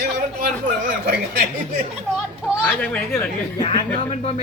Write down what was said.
มันอ่อนพูดมันค่อยไง หายังไงที่ไหน ยางเนาะมันบ่